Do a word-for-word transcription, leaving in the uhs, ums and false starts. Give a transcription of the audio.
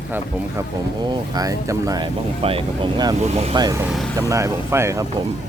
ครับผมครับผมโอ้ขายจำหน่ายบ้องไฟครับผมงานบุญบั้งไฟตรงจำหน่ายบ้องไฟครับผม